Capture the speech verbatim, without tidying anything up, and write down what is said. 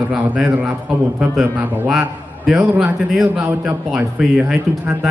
เราได้รับข้อมูลเพิ่มเติมมาบอกว่าเดี๋ยวหลังจากนี้เราจะปล่อยฟรีให้ทุกท่านได้